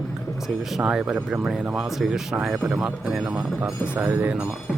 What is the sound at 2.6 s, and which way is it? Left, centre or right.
Speech, right.